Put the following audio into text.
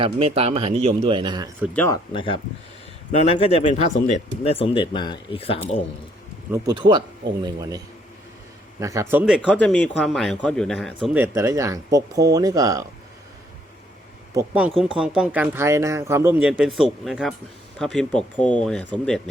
ครับเมตตามหานิยมด้วยนะฮะสุดยอดนะครับ ดังนั้นก็จะเป็นพระสมเด็จได้สมเด็จมาอีก3องค์หลวงปู่ทวดองค์หนึ่งวันนี้ นะครับ สมเด็จเขาจะมีความหมายของเขาอยู่นะฮะสมเด็จแต่ละอย่างปกโพนี่ก็ ปกป้องคุ้มครองป้องกันภัยนะฮะความร่มเย็นเป็นสุขนะครับ พระพิมพ์ปกโพเนี่ยสมเด็จ